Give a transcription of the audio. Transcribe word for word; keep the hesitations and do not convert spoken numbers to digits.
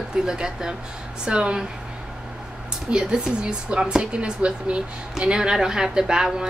Quickly look at them. So yeah, this is useful. I'm taking this with me, and now I don't have to buy one.